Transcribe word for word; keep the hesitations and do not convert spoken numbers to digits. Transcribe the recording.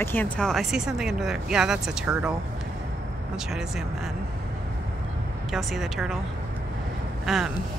I can't tell. I see something under there. Yeah, that's a turtle. I'll try to zoom in. Y'all see the turtle? Um,